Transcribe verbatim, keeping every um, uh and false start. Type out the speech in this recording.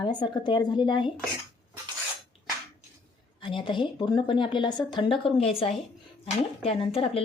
माव्यासारखं तयार झालेलं आहे. आणि आता हे पूर्णपणे आपल्याला असं थंड करून घ्यायचं आहे आणि त्यानंतर आपल्याला.